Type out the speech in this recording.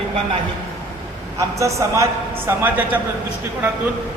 नाही. आमचा समाज समाजाच्या दृष्टिकोनातून.